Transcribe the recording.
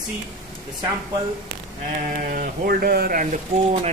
See the sample holder and the cone.